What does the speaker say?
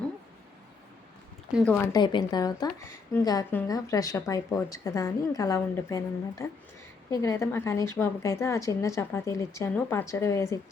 ఇంకా వంట అయిపోయిన తర్వాత ఇంకా ఏకంగా ఫ్రెష్ అప్ అయిపోవచ్చు కదా అని ఇంకా అలా ఉండిపోయాను అనమాట. ఇక్కడైతే మా కనీష్ బాబుకి అయితే ఆ చిన్న చపాతీలు ఇచ్చాను, పచ్చడి వేసి.